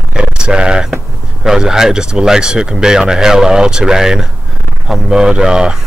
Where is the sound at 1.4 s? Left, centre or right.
Centre.